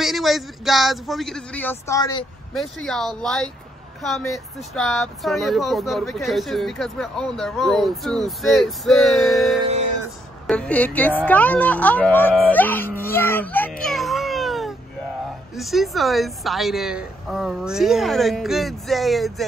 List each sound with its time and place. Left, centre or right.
0.0 s speech: centre
2.5 s a woman's voice: centre